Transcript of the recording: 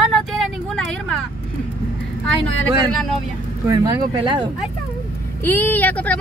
No tiene ninguna Irma. Ay, no, ya le corrí la novia. Con el mango pelado. Ahí está. Y ya compramos.